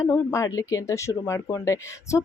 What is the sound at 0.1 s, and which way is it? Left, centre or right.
Speech, left.